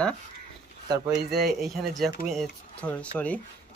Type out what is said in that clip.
তারপর এই যে এইখানে জ্যাকুইন, সরি।